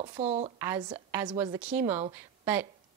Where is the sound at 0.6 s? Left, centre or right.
Centre.